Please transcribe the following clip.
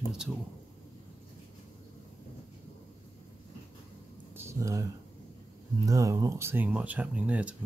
At all. So, no, I'm not seeing much happening there, to be